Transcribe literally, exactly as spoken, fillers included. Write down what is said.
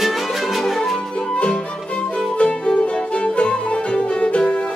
(no speech)